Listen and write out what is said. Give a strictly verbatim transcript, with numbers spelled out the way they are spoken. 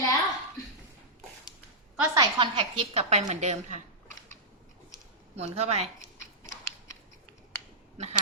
แล้ว ก็ใส่ contact tip กลับไปเหมือนเดิมค่ะ หมุนเข้าไป นะคะ